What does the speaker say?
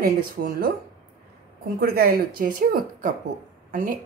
2 స్పూన్లు, కుంకుడుకాయలు వచ్చేసి 1 కప్పు. అన్నీ.